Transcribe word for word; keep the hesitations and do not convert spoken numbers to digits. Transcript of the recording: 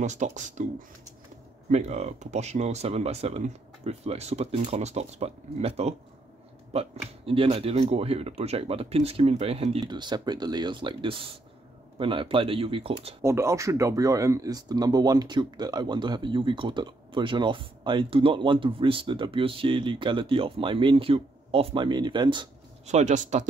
Stocks to make a proportional seven by seven with like super thin corner stocks but metal. But in the end I didn't go ahead with the project, but the pins came in very handy to separate the layers like this when I applied the U V coat. While the R three W R M is the number one cube that I want to have a U V coated version of, I do not want to risk the W C A legality of my main cube of my main event, so I just started